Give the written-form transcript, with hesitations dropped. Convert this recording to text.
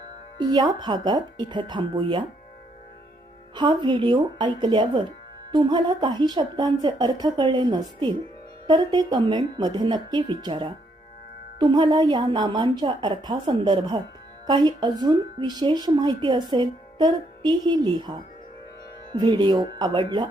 या भागात इथे थांबूया. हा व्हिडिओ ऐकल्यावर तुम्हाला काही शब्दांचे अर्थ कळले नसतील तर ते कमेंटमध्ये नक्की विचारा. तुम्हाला या नामांच्या अर्थासंदर्भात काही अजून विशेष माहिती असेल तर तीही लिहा. व्हिडिओ आवडला.